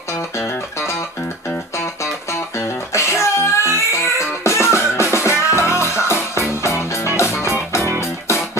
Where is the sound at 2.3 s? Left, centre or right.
Left.